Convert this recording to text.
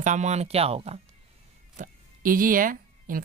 का मान क्या होगा? तो इजी है।